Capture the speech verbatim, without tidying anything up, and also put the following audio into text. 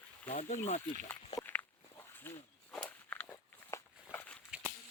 लाल माटी का।